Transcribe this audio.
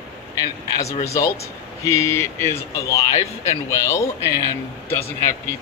And as a result, he is alive and well and doesn't have